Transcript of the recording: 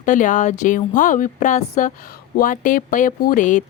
जेव्हा विप्रास वाटे पयपुरे.